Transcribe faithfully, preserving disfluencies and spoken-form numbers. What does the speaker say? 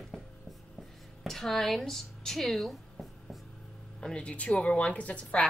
times two. I'm gonna do two over one because it's a fraction.